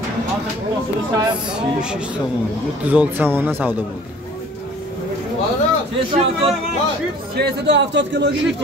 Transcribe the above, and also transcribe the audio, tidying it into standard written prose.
36 somon, 36 somondan savdo bo'ldi. 370 kiloga.